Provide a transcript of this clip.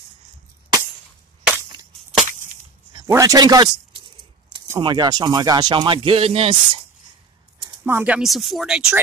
Fortnite trading cards. Oh my gosh, oh my gosh, oh my goodness. Mom got me some Fortnite trading.